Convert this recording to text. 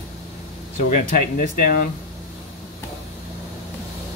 So we're going to tighten this down.